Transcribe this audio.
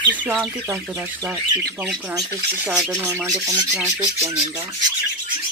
Şu an tek arkadaşlar. Çünkü Pamuk Prenses dışarıda. Normalde Pamuk Prenses yanında.